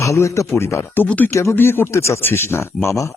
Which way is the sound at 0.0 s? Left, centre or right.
Left.